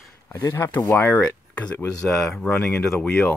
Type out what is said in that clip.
I did have to wire it because it was running into the wheel.